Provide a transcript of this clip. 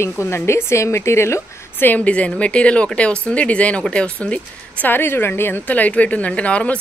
Pink ఉందండి. Same material, same design. Material ఒకటే వస్తుంది, డిజైన్ ఒకటే వస్తుంది. సారీ చూడండి ఎంత లైట్ వెయిట్ ఉందంటే నార్మల్.